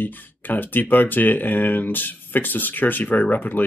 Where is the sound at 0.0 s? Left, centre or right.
Left.